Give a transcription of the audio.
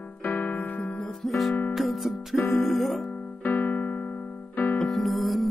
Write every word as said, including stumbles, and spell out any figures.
Ich bin auf mich konzentriert und nur in